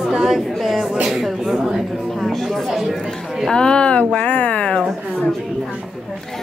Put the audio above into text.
Steiff bear worth over £100. Oh, wow.